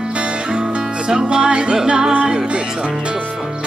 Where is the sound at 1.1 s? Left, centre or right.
Right.